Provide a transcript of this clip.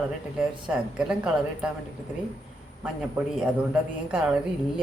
Colour ഇട്ടില്ല, ഒരു ശകലം കളർ കിട്ടാൻ വേണ്ടിയിട്ട് ഇത്തിരി മഞ്ഞപ്പൊടി. അതുകൊണ്ട് അധികം കളറില്ല.